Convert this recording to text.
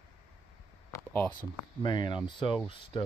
Awesome. Man, I'm so stoked.